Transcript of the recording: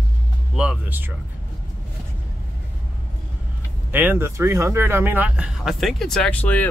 Love this truck. And the 300, I mean, I think it's actually